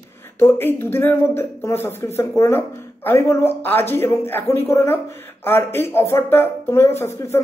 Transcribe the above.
তো এই দুদিনের মধ্যে তোমরা সাবস্ক্রিপশন করে নাও। আমি বলবো আজই এবং এখনই করে নাও। আর এই অফারটা তোমরা যখন সাবস্ক্রিপশন